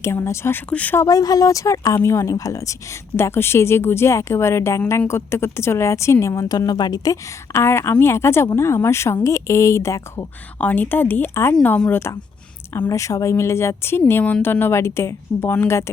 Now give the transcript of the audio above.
কেমন আছো? আশা করি সবাই ভালো আছো আর আমিও অনেক ভালো আছি। দেখো সেজে গুজে একেবারে ড্যাং ড্যাং করতে করতে চলে যাচ্ছি নেমন্তন্ন বাড়িতে। আর আমি একা যাব না, আমার সঙ্গে এই দেখো অনিতা দি আর নম্রতা, আমরা সবাই মিলে যাচ্ছি নেমন্তন্ন বাড়িতে বনগাঁতে।